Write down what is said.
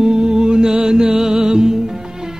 ناموا.